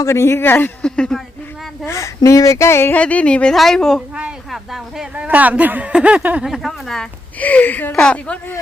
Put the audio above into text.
ก็หนีคือกัน ไปทีมงานเถอะ หนีไปใกล้แค่ที่หนีไปไทยพู ไทยขับต่างประเทศเลย ข้าม ไม่ธรรมดา ครับ สิคนอื่น